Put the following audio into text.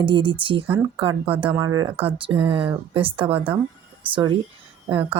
দিয়ে দিচ্ছি এখান কাঠবাদাম আর পেস্তা বাদাম, সরি।